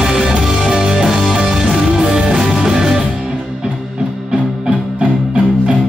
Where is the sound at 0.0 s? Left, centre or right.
Centre.